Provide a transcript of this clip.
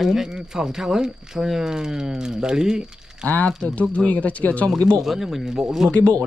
Anh phòng theo ấy, theo đại lý. À, thuốc thú y người ta cho một cái bộ. Tư vấn cho mình một bộ luôn. Một cái bộ.